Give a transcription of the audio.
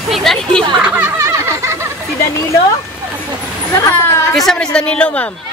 Si Danilo. Si Danilo? Kinsa man si Danilo, ma'am?